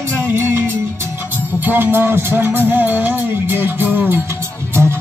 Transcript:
नहीं वो मौसम है ये जो।